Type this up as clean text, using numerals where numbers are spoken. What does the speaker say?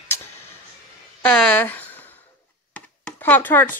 Pop-Tarts.